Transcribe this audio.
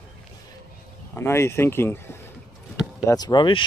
I know you're thinking that's rubbish.